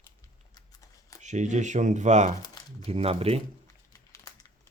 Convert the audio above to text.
62 Gnabry.